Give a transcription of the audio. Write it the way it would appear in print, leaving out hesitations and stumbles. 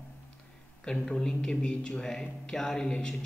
Controlling के बीच जो है क्या रिलेशन।